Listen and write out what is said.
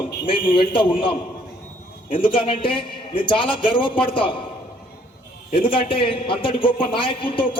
మేము వెంట ఉన్నాం. ఎందుకనంటే నేను చాలా గర్వపడతా, ఎందుకంటే అంతటి గొప్ప నాయకుడితో.